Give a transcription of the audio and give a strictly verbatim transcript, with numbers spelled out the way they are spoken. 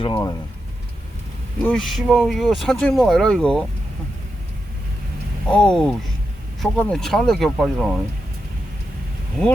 지나가네. 이거 씨발 이거 산책로 아니라 이거. 어우, 족같네. 차 한 대 겨우 빠지나. 뭐.